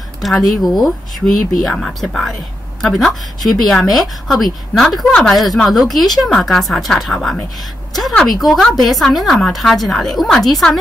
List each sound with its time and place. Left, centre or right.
0.2 s a woman's voice: centre